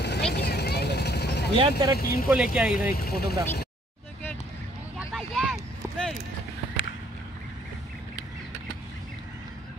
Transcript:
Thank you. यार तेरा team को लेके आए इधर एक फोटोग्राफ।